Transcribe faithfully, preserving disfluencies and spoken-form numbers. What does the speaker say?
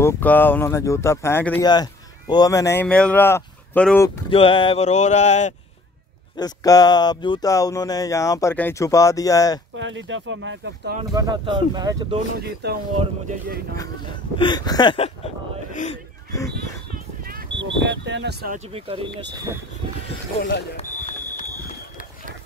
का उन्होंने जूता फेंक दिया है, वो हमें नहीं मिल रहा। फरूक जो है वो रो रहा है, इसका जूता उन्होंने यहाँ पर कहीं छुपा दिया है। पहली दफ़ा मैं कप्तान बना था और मैच दोनों जीता हूँ और मुझे यही नाम मिला। वो कहते हैं ना, सच भी करीने से बोला जाए।